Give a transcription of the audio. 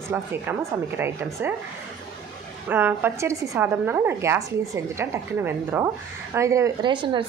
சேர்க்காம சமைக்கிற ஐட்டம்ஸு. பச்சரிசி சாதம்னால நான் கேஸ்லேயே செஞ்சுட்டேன், டக்குன்னு வெந்துடும். இதில் ரேஷன் அரிசி.